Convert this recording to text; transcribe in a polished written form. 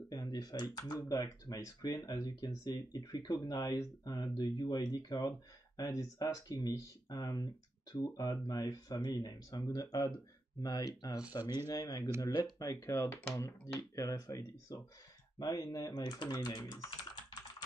And if I move back to my screen, as you can see, it recognized the UID card, and it's asking me to add my family name. So I'm going to add my family name. I'm going to let my card on the RFID. So my family name is